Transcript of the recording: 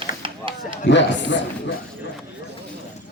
Yes.